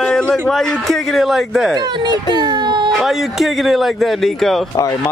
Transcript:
Hey, look, why you kicking it like that? Go, Nico. Why you kicking it like that, Nico? All right, my